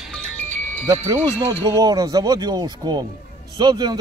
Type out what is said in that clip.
Da preuzme odgovornost, da vodi ovu školu. S obzirom da